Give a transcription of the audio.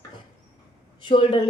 Shoulder.